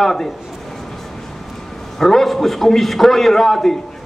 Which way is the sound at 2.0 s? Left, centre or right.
Centre.